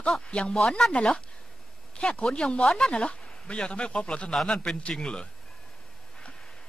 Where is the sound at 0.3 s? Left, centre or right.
Left.